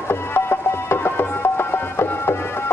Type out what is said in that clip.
(no speech)